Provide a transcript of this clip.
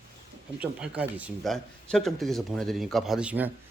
3.8까지 있습니다. 석장뜨기에서 보내드리니까 받으시면.